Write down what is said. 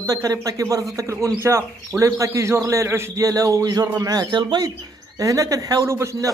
الذكر يبقى كيبرزط لك الأنثى ولا يبقى كيجر ليها العش ديالها ويجر معاه حتى البيض. هنا كنحاولوا باش.